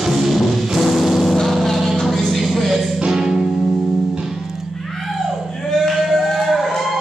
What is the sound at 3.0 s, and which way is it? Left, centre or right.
Music, centre.